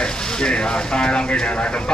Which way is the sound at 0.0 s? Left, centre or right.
Left.